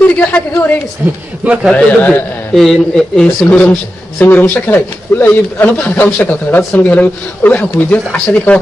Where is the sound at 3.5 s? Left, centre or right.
Left.